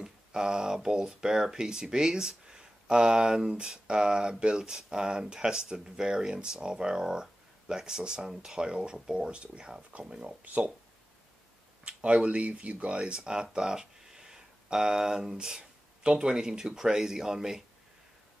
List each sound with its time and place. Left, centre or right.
0.0 s a sound: centre
0.7 s speech: centre; by 10.7 s right
11.8 s speech: right